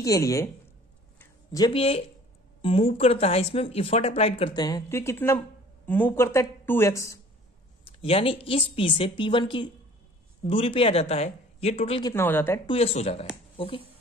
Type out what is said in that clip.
के लिए जब ये मूव करता है, इसमें एफर्ट अप्लाइड करते हैं तो ये कितना मूव करता है, 2x, यानी इस P से P1 की दूरी पे आ जाता है। ये टोटल कितना हो जाता है, 2x हो जाता है। ओके।